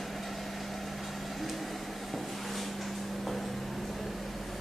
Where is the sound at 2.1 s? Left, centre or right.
Centre.